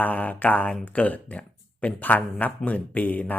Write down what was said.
การเกิดเนี่ยเป็นพันนับหมื่นปี